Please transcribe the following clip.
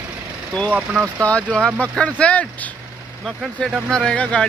तो अपना उस्ताद जो है मक्खन सेठ अपना रहेगा गाड़ी।